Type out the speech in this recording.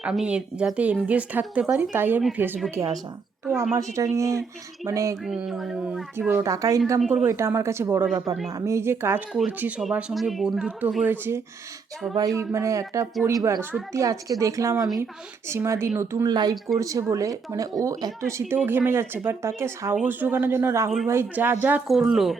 আমি যাতে এনগেজ থাকতে পারি, তাই আমি ফেসবুকে আসা। তো আমার সেটা নিয়ে মানে কী বলবো, টাকা ইনকাম করবো এটা আমার কাছে বড় ব্যাপার না। আমি এই যে কাজ করছি, সবার সঙ্গে বন্ধুত্ব হয়েছে, সবাই মানে একটা পরিবার। সত্যি আজকে দেখলাম আমি সীমাদি নতুন লাইভ করছে বলে, মানে ও এত শীতেও ঘেমে যাচ্ছে, বাট তাকে সাহস জোগানোর জন্য রাহুল ভাই যা যা করলো।